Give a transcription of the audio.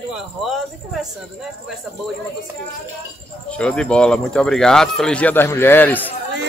Uma rosa e conversando, né? Conversa boa de motociclista. Show de bola, muito obrigado. Feliz Dia das Mulheres.